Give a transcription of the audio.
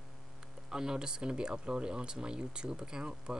I know this is going to be uploaded onto my YouTube account, but.